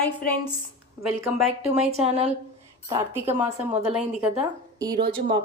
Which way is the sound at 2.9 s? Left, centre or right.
Centre.